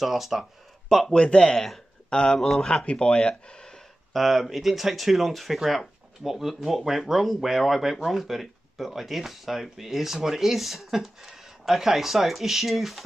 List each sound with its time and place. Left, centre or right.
0.0 s speech: centre
1.1 s speech: centre
4.1 s speech: centre